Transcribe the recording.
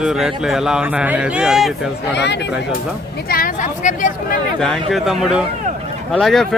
రేట్లు ఎలా ఉన్నాయనేది అడిగి తెలుసుకోవడానికి ట్రై చేద్దాం. Thank you తమ్ముడు. అలాగే.